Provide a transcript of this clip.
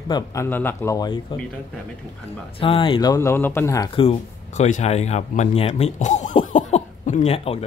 ๆแบบอันละหลักร้อยก็ มีตั้งแต่ไม่ถึง1,000 บาท ใช่แล้วปัญหาคือเคยใช้ครับ มันแงะไม่ออก มันแงะออกจาก